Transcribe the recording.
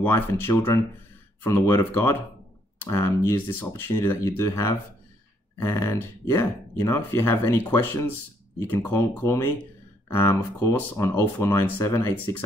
Wife and children from the Word of God. Use this opportunity that you do have. And yeah, you know, if you have any questions, you can call me, of course, on 0497 868.